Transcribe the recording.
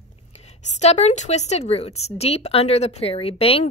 Stubborn twisted roots deep under the prairie bang